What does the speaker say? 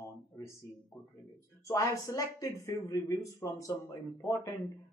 Receive good reviews. So I have selected few reviews from some important